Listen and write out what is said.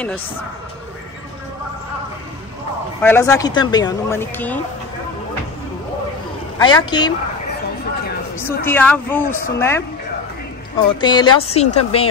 Olha elas aqui também, ó, no manequim. Aí aqui, sutiã avulso, né? Ó, tem ele assim também,